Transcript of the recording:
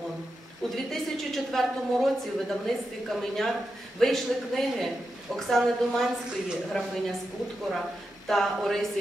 У 2004 році у видавництві «Каменяр» вийшли книги Оксани Думанської «Графиня з Куткора» та Орисі